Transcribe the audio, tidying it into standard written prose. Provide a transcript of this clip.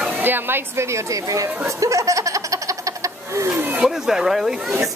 Yeah, Mike's videotaping it. What is that, Riley?